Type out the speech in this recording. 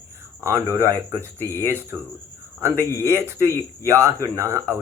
ஆண்டவர் கிறிஸ்து இயேசு. அந்த இயேசு யாருன்னா அவர்.